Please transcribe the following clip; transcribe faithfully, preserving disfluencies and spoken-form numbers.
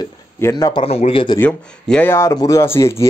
என்ன படம்னு உங்களுக்கே தெரியும். ஏஆர் முருகதாஸ் இயக்கிய.